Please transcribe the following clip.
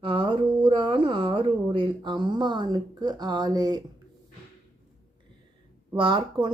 ஆரூரான் ஆரூரில் அம்மானுக்கு ஆலே.